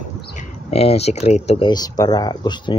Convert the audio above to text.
Eh, sikreto guys, para gusto.